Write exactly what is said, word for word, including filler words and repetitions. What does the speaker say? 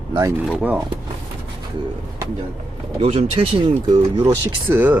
나 있는 거고요. 그 이제 요즘 최신 그 유로 육.